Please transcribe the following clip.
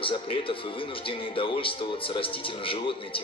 Запретов и вынужденные довольствоваться растительно-животной.